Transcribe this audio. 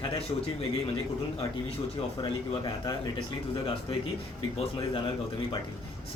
एखाद्या शोची वेगळी, म्हणजे कुठून TV शोची ऑफर आली किंवा काय? आता लेटेस्टली तुझं गाजतोय की बिग बॉसमध्ये जाणार गौतमी पाटील.